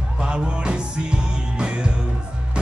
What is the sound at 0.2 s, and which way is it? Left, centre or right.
Music, centre.